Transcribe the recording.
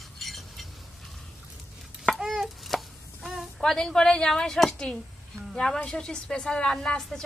কদিন পরে জামাই ষষ্ঠী, জামাই ষষ্ঠী স্পেশাল রান্না আসতে।